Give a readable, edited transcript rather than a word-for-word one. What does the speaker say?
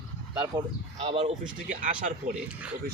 তারপর আবার অফিস থেকে আসার পরে অফিস।